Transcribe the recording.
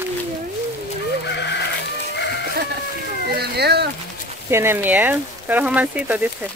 ¿Tiene miedo? Tiene miedo, pero es un mansito, dice.